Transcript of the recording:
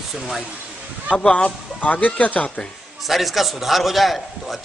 सुनवाई नहीं की। अब आप आगे क्या चाहते हैं? सर, इसका सुधार हो जाए तो।